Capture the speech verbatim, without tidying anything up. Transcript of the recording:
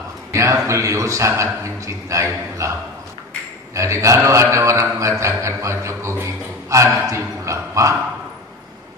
Ya, beliau sangat mencintai ulama. Jadi kalau ada orang mengatakan Pak Jokowi itu anti ulama,